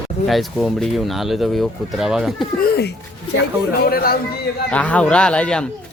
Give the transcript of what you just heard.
काहीच कोंबडी घेऊन आलो तर यो कुत्रा बघा. हा हावरा आलाय जाम.